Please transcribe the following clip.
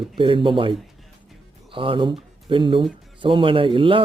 பேரின்பமாய். ஆணும் பெண்ணும் சமமென எல்லா.